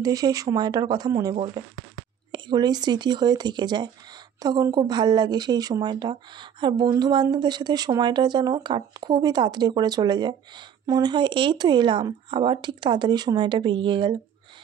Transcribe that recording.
সেই সময়টার কথা মনে পড়বে। এগুলোই স্মৃতি হয়ে থেকে যায়। তখন খুব ভাল লাগে সেই সময়টা। আর বন্ধুবান্ধবদের সাথে সময়টা যেন খুবই তাড়াতাড়ি করে চলে যায়। মনে হয় এই তো এলাম, আবার ঠিক তাড়াতাড়ি সময়টা পেরিয়ে গেল।